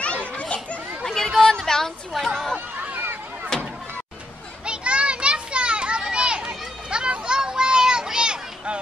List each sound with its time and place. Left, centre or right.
0.0 s children playing: left
1.0 s a sound: centre
2.1 s chatter: centre
4.6 s children playing: right